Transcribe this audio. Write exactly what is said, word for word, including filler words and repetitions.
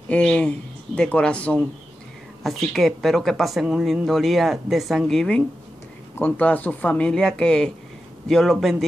Eh, de corazón. Así que espero que pasen un lindo día de Thanksgiving con toda su familia, que Dios los bendiga.